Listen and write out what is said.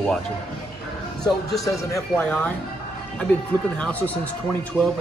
Watching. So just as an FYI, I've been flipping houses since 2012.